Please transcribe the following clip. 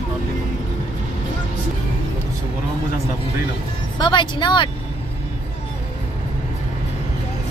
सोंहरबा मोजां होनना बुंदों। बाबा इथिं नाहर।